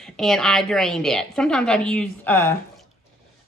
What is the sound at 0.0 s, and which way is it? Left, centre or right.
Speech, centre.